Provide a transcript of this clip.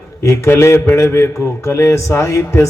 ಈ ಕಲೆ ಬೆಳೆಬೇಕು, ಕಲೆ ಸಾಹಿತ್ಯ.